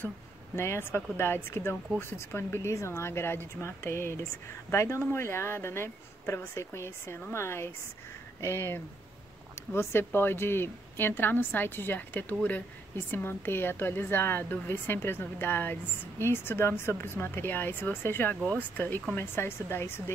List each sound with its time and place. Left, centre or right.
0.6 s a woman's voice: left